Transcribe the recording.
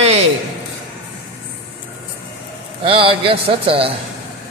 Well, I guess that's a